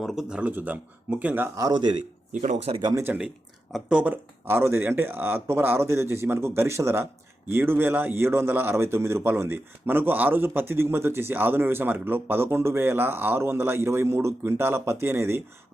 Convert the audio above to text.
వరకు ధరలు చూద్దాం. ముఖ్యంగా 6వ తేదీ ఇక్కడ ఒకసారి గమనించండి. అక్టోబర్ 6వ తేదీ అంటే అక్టోబర్ 6వ తేదీ వచ్చేసి మనకు గరిష్ట ధర 7,769 రూపాయలు ఉంది. మనకు ఆ రోజు పత్తి దిగుమతి వచ్చేసి ఆధునిక వ్యవసాయ మార్కెట్లో 11,623 క్వింటాల పత్తి అనేది.